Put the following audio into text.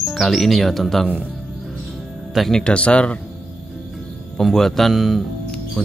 Kali ini ya tentang teknik dasar pembuatan.